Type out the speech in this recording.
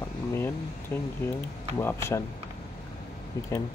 អត់មានអញ្ចឹងយើងមើល option. We can.